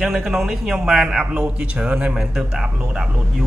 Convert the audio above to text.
ចឹងនៅក្នុងនេះខ្ញុំបាន upload ជាច្រើនហើយមិនមែនទើបតែ upload យូរ។